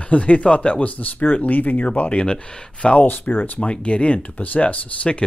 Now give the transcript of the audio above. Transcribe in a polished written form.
They thought that was the spirit leaving your body and that foul spirits might get in to possess, sicken,